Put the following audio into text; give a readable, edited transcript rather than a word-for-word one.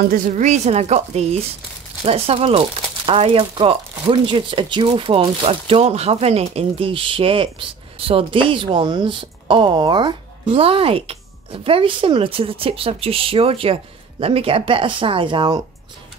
And there's a reason I got these. Let's have a look. I have got hundreds of Duofoams, but I don't have any in these shapes. So these ones are like very similar to the tips I've just showed you. Let me get a better size out.